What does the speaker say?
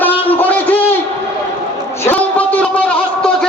দান করেছি, সম্পত্তির উপর হস্তক্ষেপ।